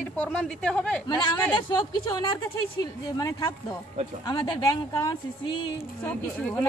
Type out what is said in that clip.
প্রমাণ দিতে হবে। মানে আমাদের সব কিছু ওনার কাছেই ছিল, যে মানে থাকতো। আমাদের bank account, CC সব কিছু।